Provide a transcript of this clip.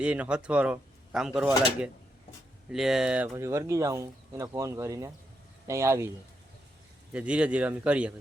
બેનો હથવારો કામ કરવા લાગે એટલે પછી વર્ગી જાઉં એને ફોન કરીને, અહીં આવી જાય. એટલે ધીરે ધીરે અમે કરીએ પછી.